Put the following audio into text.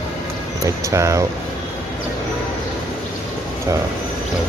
ในเช้า ก็